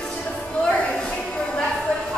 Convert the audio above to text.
To the floor and kick your left foot.